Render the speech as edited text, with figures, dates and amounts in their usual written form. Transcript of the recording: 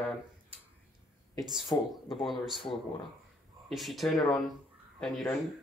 it's full, the boiler is full of water. If you turn it on and you don't